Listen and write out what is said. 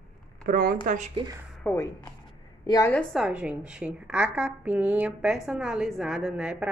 Pronto, acho que foi. E olha só, gente, a capinha personalizada, né, para